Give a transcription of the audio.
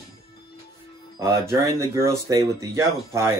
During the girls' stay with the Yavapai,